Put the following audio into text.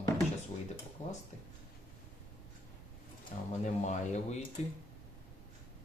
У мене зараз вийде покласти. А у мене має вийти.